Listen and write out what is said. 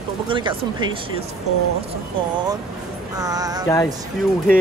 But we're gonna get some pastries for Safwan. Guys, fuel here.